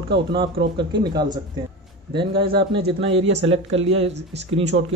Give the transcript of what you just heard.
का उतना आप क्रॉप करके निकाल सकते हैं। Then guys आपने जितना एरिया सेलेक्ट कर लिया स्क्रीनशॉट के।